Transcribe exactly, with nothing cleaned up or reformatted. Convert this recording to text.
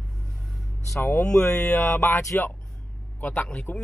sáu mươi ba triệu. Quà tặng thì cũng.